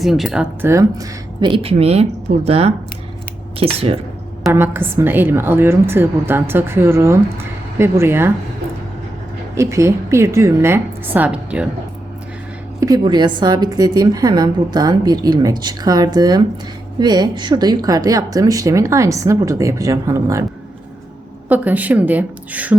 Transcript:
Zincir attım ve ipimi burada kesiyorum. Parmak kısmını elime alıyorum. Tığı buradan takıyorum ve buraya ipi bir düğümle sabitliyorum. İpi buraya sabitledim. Hemen buradan bir ilmek çıkardım ve şurada yukarıda yaptığım işlemin aynısını burada da yapacağım hanımlar. Bakın şimdi şunu